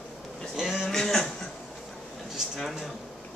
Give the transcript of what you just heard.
Yeah, I don't know. I just don't know.